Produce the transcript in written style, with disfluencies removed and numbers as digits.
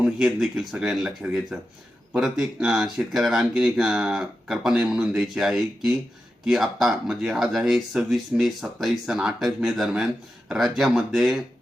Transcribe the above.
म्हणून हे देखील सगळ्यांनी लक्षात घ्यायचं. परत एक शेतकऱ्याला आणखीन एक कल्पना म्हणून द्यायची आहे की की आता म्हणजे आज आहे 26 मे, 27 आणि 28 मे दरम्यान राज्यामध्ये.